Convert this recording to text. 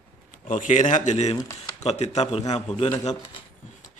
โอเคนะครับ อย่าลืมกดติดตามผลงานของผมด้วยนะครับ